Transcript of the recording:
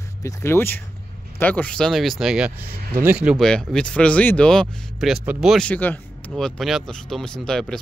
Під ключ. Також все навісне є. До них любе. Від фрези до прес-подборщика. От, понятно, що тому Сінтай.